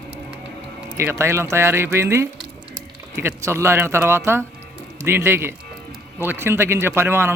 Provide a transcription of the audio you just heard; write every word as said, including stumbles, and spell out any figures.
ఇక తైలం తయారైపోయింది. ఇక చల్లారిన తర్వాత దీంట్లోకి ఒక చింతగింజ పరిమాణం.